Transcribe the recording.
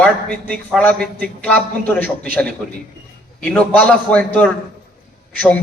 Word ভিত্তিক, পাড়া ভিত্তিক ক্লাবগুন্তরে শক্তিশালী করি। ইনো বালা ফুয়াইন্তর।